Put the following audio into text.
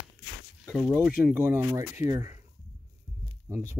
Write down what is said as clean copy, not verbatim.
Corrosion going on right here on this.